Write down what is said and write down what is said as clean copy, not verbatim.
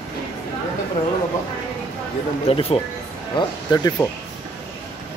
34. Huh? 34.